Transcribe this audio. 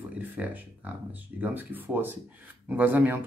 Ele fecha, tá? Mas digamos que fosse um vazamento.